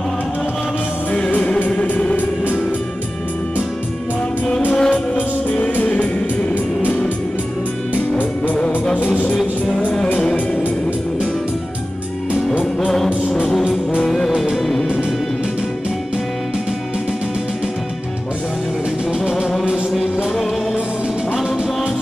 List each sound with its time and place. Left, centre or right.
4.7 s music: centre
13.3 s music: centre
14.5 s music: centre
19.1 s music: centre